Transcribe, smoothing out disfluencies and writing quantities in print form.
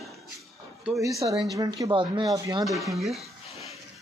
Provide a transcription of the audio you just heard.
तो इस अरेंजमेंट के बाद में आप यहाँ देखेंगे।